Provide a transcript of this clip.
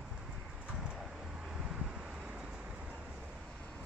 (no speech)